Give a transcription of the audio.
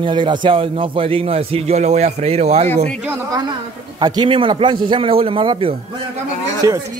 El desgraciado no fue digno de decir yo lo voy a freír o algo. Voy a freír yo, no pasa nada, no te preocupes. Aquí mismo en la plancha, llámale, Julio, más rápido. Sí,